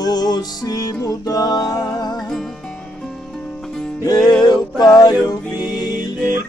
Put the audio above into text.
Fosse mudar. Meu pai, eu vim lhe